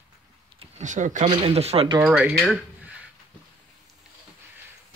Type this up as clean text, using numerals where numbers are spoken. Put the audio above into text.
So coming in the front door right here,